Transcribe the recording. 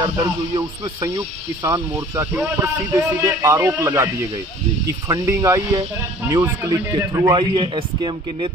दर्ज हुई है, उसमें संयुक्त किसान मोर्चा के ऊपर सीधे सीधे आरोप लगा दिए गए कि फंडिंग आई है, न्यूज क्लिक के थ्रू आई है, एसकेएम के नेता।